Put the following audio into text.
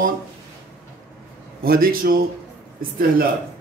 وهديك شو؟ استهلاك.